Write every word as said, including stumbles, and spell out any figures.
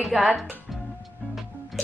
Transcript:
God.